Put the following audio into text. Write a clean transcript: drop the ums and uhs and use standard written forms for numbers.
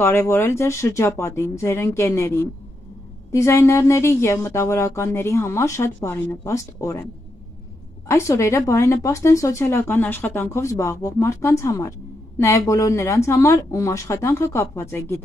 Կարևորել ձեր շրջապատին, ձեր ընկերներին։ Դիզայներների և մտավորականների համար շատ բարենպաստ օր է։ Այս օրերը բարենպաստ են սոցիալական աշխատանքով զբաղվող մարդկանց համար, նաև բոլոր նրանց համար, ում աշխատանքը կապված է։